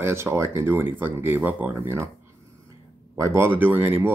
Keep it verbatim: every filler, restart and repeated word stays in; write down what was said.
That's all I can do, and he fucking gave up on him, you know? Why bother doing any more?